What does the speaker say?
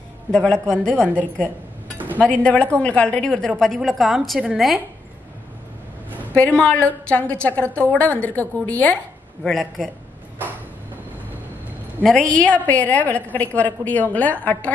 இந்த விளக்கு வந்து வந்திருக்கு. மாதிரி இந்த விளக்கு உங்களுக்கு ஆல்ரெடி ஒரு தடவை பதிவில் காமிச்சிருந்தேன். பெருமாள் சங்கு சக்கரத்தோடு வந்திருக்கக்கூடிய விளக்கு. நிறைய பேரை விளக்கு கடைக்கு வரக்கூடியவங்களை அட்ராக்ட்.